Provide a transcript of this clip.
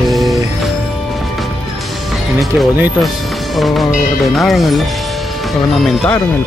Miren qué bonitos. Ornamentaron el